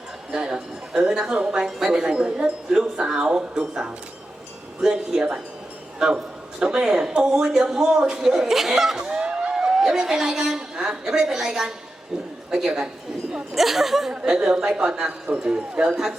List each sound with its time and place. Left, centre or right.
0.3 s a man's voice: centre
9.0 s a sound: centre
10.8 s a man's voice: centre
14.1 s a woman's voice: right